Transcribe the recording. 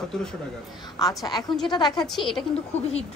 1700 টাকা। আচ্ছা, এখন যেটা দেখাচ্ছি এটা কিন্তু খুবই হিট।